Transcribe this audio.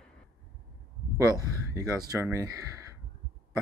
Well, you guys join me.